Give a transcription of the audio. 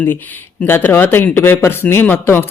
ఇంకా తర్వాత ఇంటి పేపర్స్ని మొత్తం.